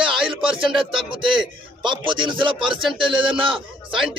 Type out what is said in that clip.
Oil percentage తగ్గితే పప్పు దినుసుల percentage ఏదన్నా సైంటిఫిక్.